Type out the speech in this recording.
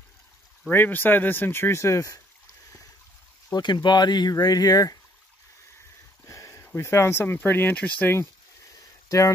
Right beside this intrusive looking body right here, we found something pretty interesting down.